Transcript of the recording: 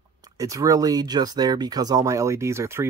It's really just there because all my LEDs are 3